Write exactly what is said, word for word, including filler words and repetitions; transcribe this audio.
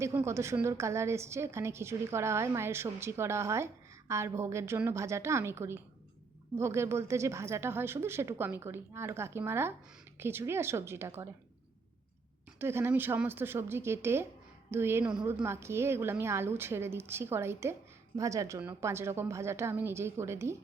দেখুন কত সুন্দর কালার এসছে। এখানে খিচুড়ি করা হয়, মায়ের সবজি করা হয়, আর ভোগের জন্য ভাজাটা আমি করি। ভোগের বলতে যে ভাজাটা হয় শুধু সেটুকু আমি করি, আর কাকিমারা খিচুড়ি আর সবজিটা করে। তো এখানে আমি সমস্ত সবজি কেটে ধুয়ে নুন হলুদ মাখিয়ে এগুলো আমি আলু ছেড়ে দিচ্ছি কড়াইতে ভাজার জন্য। পাঁচ রকম ভাজাটা আমি নিজেই করে দিই।